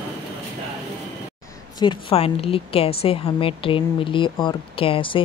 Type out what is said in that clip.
फिर फाइनली कैसे हमें ट्रेन मिली और कैसे।